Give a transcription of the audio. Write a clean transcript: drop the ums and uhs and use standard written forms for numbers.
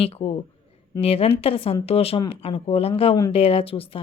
నీకు నిరంతర సంతోషం అనుకూలంగా ఉండేలా చూస్తాను.